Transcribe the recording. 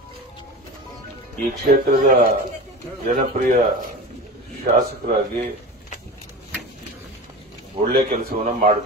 ಈ ಕ್ಷೇತ್ರದ ಜನಪ್ರಿಯ ಶಾಸಕರಾಗಿ ಒಳ್ಳೆ ಕೆಲಸವನ್ನು.